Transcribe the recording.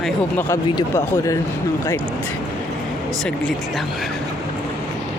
I hope maka-video pa ako ng kahit saglit lang.